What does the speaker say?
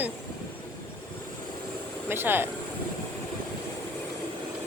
ไม่ใช่